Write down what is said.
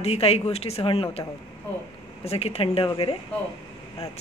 आधी काही गोष्टी सहन नव्हत्या होत? हो. जसं की थंड वगैरे? हो. अच्छा.